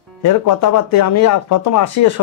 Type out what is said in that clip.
এর কথাবার্তা আমি প্রথম আসি।